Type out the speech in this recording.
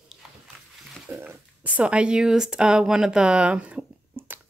So I used one of the